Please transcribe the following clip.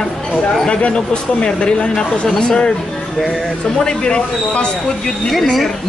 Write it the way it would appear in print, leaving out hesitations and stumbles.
Dagan og customer, diri lang nato sa serve. Then So mo na very fast food yun ni Kini sir.